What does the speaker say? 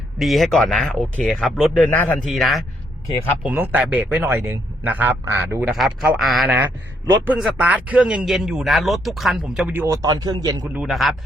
D ให้ก่อนนะ โอเคครับ รถเดินหน้าทันทีนะ โอเคครับ ผมต้องแตะเบรกไว้หน่อยหนึ่งนะครับ ดูนะครับ เข้า R นะ รถเพิ่งสตาร์ทเครื่องยังเย็นอยู่นะ รถทุกคันผมจะวิดีโอตอนเครื่องเย็นคุณดูนะครับ